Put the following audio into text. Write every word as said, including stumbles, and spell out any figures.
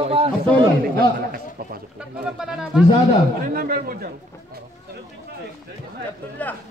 Abdullah. Ah. Lizada.